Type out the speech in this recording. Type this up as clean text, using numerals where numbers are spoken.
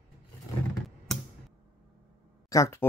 Както